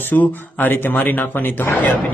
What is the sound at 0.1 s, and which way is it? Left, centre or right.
A man's voice, left.